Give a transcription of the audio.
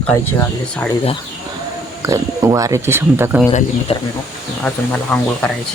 सकाळचे वाजले 10:30. वाऱ्याची क्षमता कमी झाली मित्रांनो. अजून मला आंघोळ करायची.